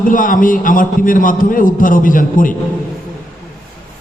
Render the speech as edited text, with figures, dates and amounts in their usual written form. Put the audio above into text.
আমি আমার টিমের মাধ্যমে উদ্ধার অভিযান করি।